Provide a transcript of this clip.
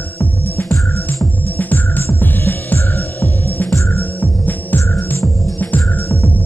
(no speech)